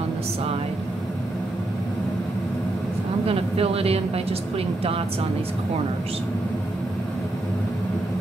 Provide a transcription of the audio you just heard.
On the side. So I'm going to fill it in by just putting dots on these corners.